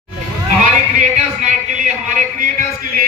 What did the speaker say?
हमारी creators night के लिए, हमारे क्रिएटर्स के लिए।